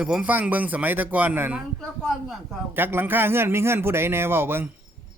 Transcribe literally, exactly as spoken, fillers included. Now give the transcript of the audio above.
ผมฟังเบิ่งสมัยแต่ก่อนนั่น มันก็ก่อนเนี่ยก็ จักหลังคาเฮือนมีเฮือนผู้ใดแหน่เว้าเบิ่ง